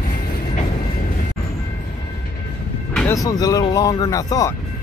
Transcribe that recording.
This one's a little longer than I thought.